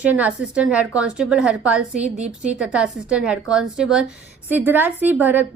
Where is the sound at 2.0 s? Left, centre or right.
Right.